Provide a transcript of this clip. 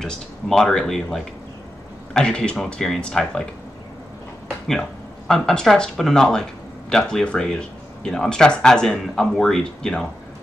Just moderately, like, educational experience type, like, you know, I'm stressed, but I'm not, like, deathly afraid. You know, I'm stressed as in I'm worried, you know.